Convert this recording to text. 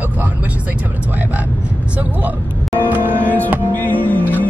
Oaklawn, which is like 10 minutes away, but so cool.